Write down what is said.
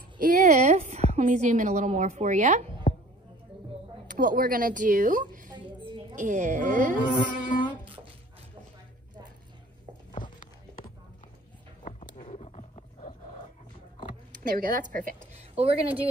Let me zoom in a little more for you. What we're gonna do is, there we go, that's perfect. What we're gonna do